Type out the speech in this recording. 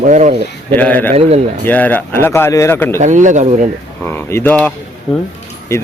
വേറെ പറഞ്ഞത്. 7.5. 7.5. നല്ല കാലുവേരൊക്കെ ഉണ്ട്. നല്ല കാടുണ്ട്. ആ, ഇതോ?